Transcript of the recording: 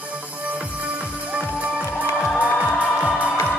(no speech)